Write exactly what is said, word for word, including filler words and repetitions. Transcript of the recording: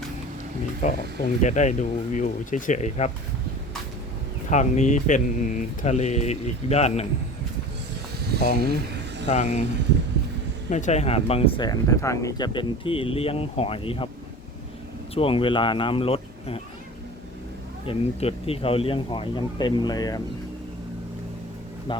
นี่ก็คงจะได้ดูวิวเฉยๆครับ ทางนี้เป็นทะเลอีกด้านหนึ่ง ของทางไม่ใช่หาดบางแสน แต่ทางนี้จะเป็นที่เลี้ยงหอยครับ ช่วงเวลาน้ำลดนะฮะเห็นจุดที่เขาเลี้ยงหอยกันเต็มเลยครับ